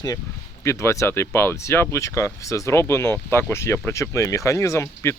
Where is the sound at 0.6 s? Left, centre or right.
Left.